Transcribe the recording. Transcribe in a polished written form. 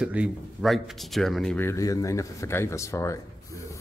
Raped Germany, really, and they never forgave us for it.